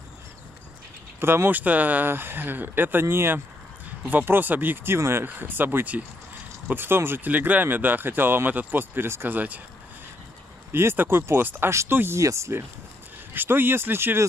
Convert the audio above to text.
Потому что это не вопрос объективных событий. Вот в том же Телеграме, да, хотел вам этот пост пересказать. Есть такой пост. А что если? Что если через